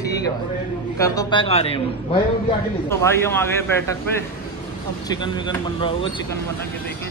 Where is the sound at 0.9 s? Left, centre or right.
Centre.